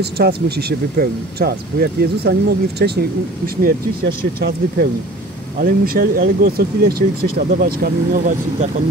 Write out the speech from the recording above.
Czas musi się wypełnić, czas, bo jak Jezusa nie mogli wcześniej uśmiercić, aż się czas wypełni. Ale go co chwilę chcieli prześladować, kamienować i tak on.